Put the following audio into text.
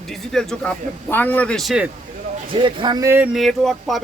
Digital যুগ, আপনি বাংলাদেশের যেখানে নেটওয়ার্ক পাবেন।